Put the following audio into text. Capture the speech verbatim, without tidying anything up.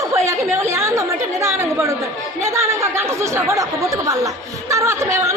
పోయాక మేము ఏందమ్మంటే నిదానంగా పడుద్ది. నిదానంగా గంట చూసినా కూడా ఒక్క బుట్టుకు బల్ల. తర్వాత మేము.